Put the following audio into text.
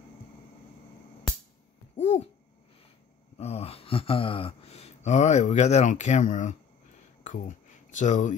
Woo! Oh, all right, we got that on camera. Cool. So,